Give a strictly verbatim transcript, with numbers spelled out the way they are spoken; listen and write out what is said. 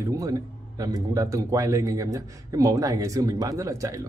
Đúng hơn đấy, là mình cũng đã từng quay lên anh em nhé. Cái mẫu này ngày xưa mình bán rất là chạy luôn.